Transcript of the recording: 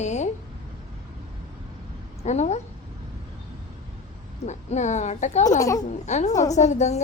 అనవా? నాటకాలు అను ఒకసారి దొంగ.